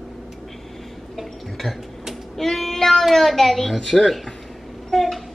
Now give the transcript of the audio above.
Okay. No, Daddy. That's it.